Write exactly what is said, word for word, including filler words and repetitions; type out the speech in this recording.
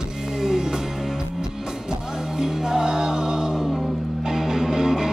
Party now.